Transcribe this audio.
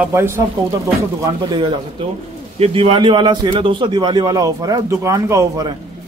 आप भाई सब कबूतर दोस्तों दुकान पर ले जा सकते हो। ये दिवाली वाला सेल है दोस्तों, दिवाली वाला ऑफर है, दुकान का ऑफर है।